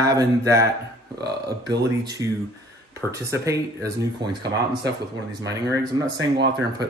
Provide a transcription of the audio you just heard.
Having that ability to participate as new coins come out and stuff with one of these mining rigs. I'm not saying go out there and put